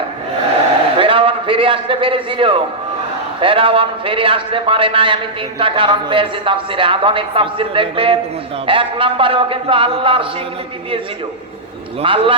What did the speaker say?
ফেরাউন ফিরে আসতে পেরেছিল? ফেরাউন ফিরে আসতে পারে নাই। আমি তিনটা কারণ পেয়েছি তাফসিরে, আধুনিক তাফসির দেখবেন। এক নম্বরে ও কিন্তু আল্লাহর স্বীকৃতি দিয়েছিল। আল্লাহ।